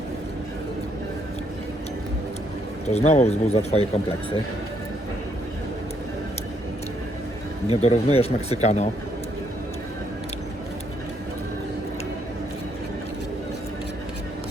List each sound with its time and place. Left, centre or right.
2.9 s speech: left
7.7 s speech: left